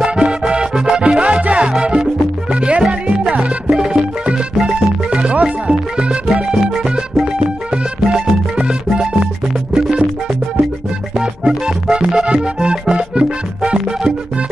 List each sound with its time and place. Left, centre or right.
0.1 s music: centre
7.3 s music: right
11.1 s music: centre